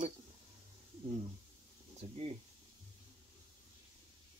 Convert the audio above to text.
Sige.